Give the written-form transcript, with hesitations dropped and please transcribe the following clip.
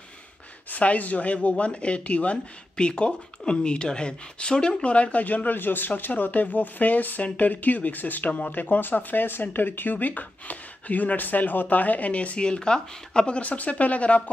Size जो है वो 181 पिकोमीटर है। सोडियम क्लोराइड का जनरल जो स्ट्रक्चर होता है वो face centre cubic system होता है। कौन सा? Face centre cubic unit cell होता है NaCl का। अब अगर सबसे पहले अगर आपको